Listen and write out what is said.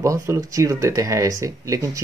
बहुत से लोग चीर देते हैं ऐसे, लेकिन।